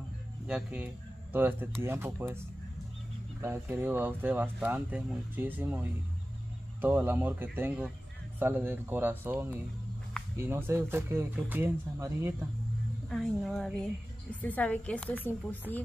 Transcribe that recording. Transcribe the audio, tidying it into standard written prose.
Ya que todo este tiempo pues la he querido a usted bastante, muchísimo, y todo el amor que tengo sale del corazón y no sé usted qué piensa, Marillita. Ay, no, David, usted sabe que esto es imposible.